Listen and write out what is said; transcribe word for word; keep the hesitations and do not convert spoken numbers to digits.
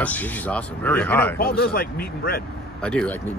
This is awesome. You Very high. Know, Paul does like meat and bread. I do like meat.